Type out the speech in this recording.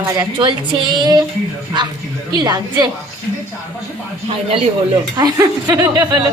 ভাজা চলছে। আহ, কি লাগছে! ফাইনালি হলো।